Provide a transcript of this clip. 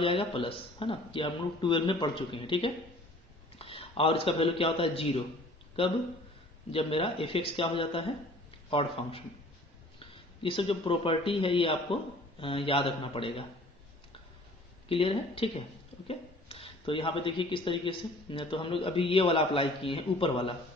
जाएगा? प्लस, है ना। ये हम लोग 12 में पढ़ चुके हैं, ठीक है। और इसका वैल्यू क्या होता है? 0। कब? जब मेरा fx क्या हो जाता है? Odd function. ये सब जो प्रॉपर्टी है ये आपको याद रखना पड़ेगा। क्लियर है? ठीक है, ओके। तो यहाँ पे देखिए किस तरीके से, तो हम लोग अभी ये वाला अप्लाई किए हैं, ऊपर वाला।